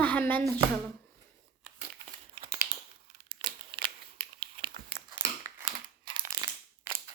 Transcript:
Hemen açalım.